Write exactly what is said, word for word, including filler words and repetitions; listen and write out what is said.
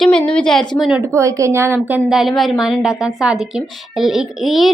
പറ്റുമെന്ന് വിചാരിച്ച് മുന്നോട്ട് പോയി കഴിഞ്ഞാൽ നമുക്ക് എന്തായാലും വരുമാനം ഉണ്ടാക്കാൻ സാധിക്കും. ഈ.